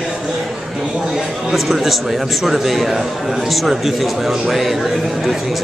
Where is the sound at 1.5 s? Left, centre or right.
Centre.